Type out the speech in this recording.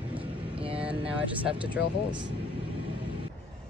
And now I just have to drill holes.